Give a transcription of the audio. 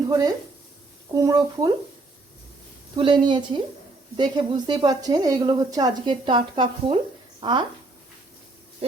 ধরে কুমড়ো ফুল তুলে নিয়েছি, দেখে বুঝতেই পারছেন এগুলো হচ্ছে আজকের টাটকা ফুল। আর।